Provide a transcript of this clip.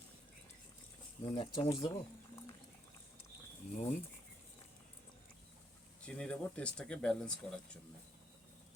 নুন 1 চামচ দেবো, নুন, চিনি দেবো টেস্টটাকে ব্যালেন্স করার জন্য।